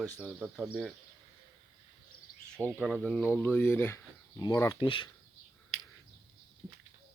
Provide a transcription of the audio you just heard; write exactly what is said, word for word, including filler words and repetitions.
Esnada tabii sol kanadının olduğu yeri morartmış.